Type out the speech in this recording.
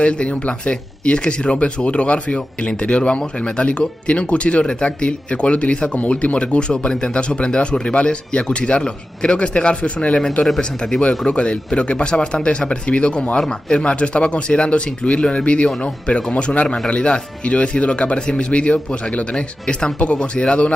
Tenía un plan C, y es que si rompen su otro garfio, el interior vamos, el metálico, tiene un cuchillo retráctil, el cual utiliza como último recurso para intentar sorprender a sus rivales y acuchillarlos. Creo que este garfio es un elemento representativo de Crocodile, pero que pasa bastante desapercibido como arma. Es más, yo estaba considerando si incluirlo en el vídeo o no, pero como es un arma en realidad, y yo decido lo que aparece en mis vídeos, pues aquí lo tenéis. Es tan poco considerado un